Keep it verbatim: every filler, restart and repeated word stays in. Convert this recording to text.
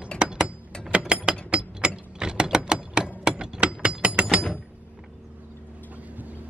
(no speech)